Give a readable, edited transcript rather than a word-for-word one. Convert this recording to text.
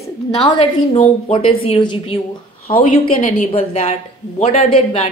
Now that we know what is ZeroGPU, how you can enable that, what are the